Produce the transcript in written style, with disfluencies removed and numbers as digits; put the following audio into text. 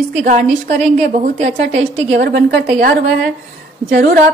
इसकी गार्निश करेंगे। बहुत ही अच्छा टेस्टी घेवर बनकर तैयार हुआ है। जरूर आप।